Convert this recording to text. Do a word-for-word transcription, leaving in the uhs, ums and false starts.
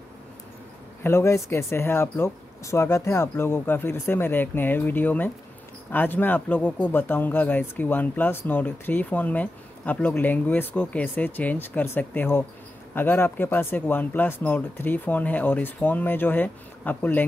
Hello guys, कैसे हैं आप लोग। स्वागत है आप लोगों का फिर से मेरे एक नए वीडियो में। आज मैं आप लोगों को बताऊंगा गाइस कि one plus Nord three phone में आप लोग लैंग्वेज को कैसे चेंज कर सकते हो। अगर आपके पास एक one plus Nord three phone है और इस फ़ोन में जो है आपको।